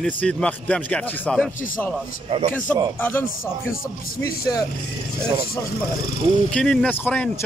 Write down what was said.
السيد ما خدامش كاع في اتصالات. خدام اتصالات، كنصب هذا نصاب، كنصب سميت اتصالات المغرب. وكاينين ناس اخرين.